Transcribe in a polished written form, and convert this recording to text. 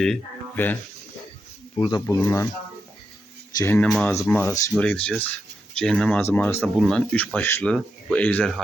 Ve burada bulunan Cehennem Ağzı mağarası. Şimdi oraya gideceğiz. Cehennem Ağzı mağarasında bulunan üç başlı bu ejderha.